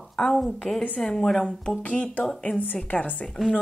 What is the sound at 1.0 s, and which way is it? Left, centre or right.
Speech, left.